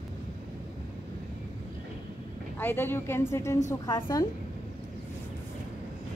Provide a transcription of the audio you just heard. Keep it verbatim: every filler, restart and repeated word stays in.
Either you can sit in Sukhasana.